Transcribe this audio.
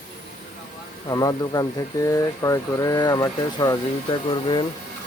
আমার দোকান থেকে ক্রয় করে আমাকে সহযোগিতা করবেন।